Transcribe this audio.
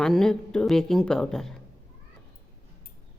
সামান্য একটু baking powder.